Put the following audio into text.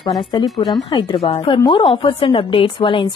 Vanasthalipuram, Hyderabad. For more offers and updates వాళ్ళ.